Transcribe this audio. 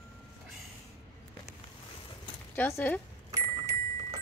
上手？